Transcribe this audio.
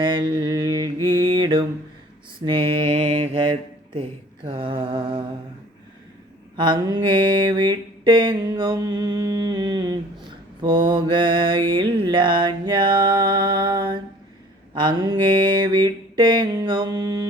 നൽകിയിടും സ്നേഹത്തെക്കാൾ. അങ്ങേ വിട്ടെങ്ങും പോകയില്ല ഞാൻ, അങ്ങേ വിട്ടെങ്ങും.